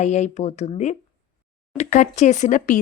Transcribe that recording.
అయిపోతుంది. కట్ చేసిన.